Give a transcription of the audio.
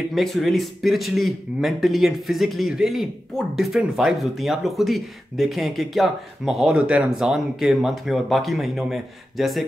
It makes you really spiritually, mentally and physically really बहुत different vibes होती हैं। आप लोग खुद ही देखें कि क्या माहौल होता है रमज़ान के मंथ में और बाकी महीनों में। जैसे।